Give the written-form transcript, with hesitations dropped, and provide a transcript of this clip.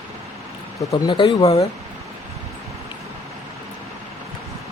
તો તમને કયું ભાવે?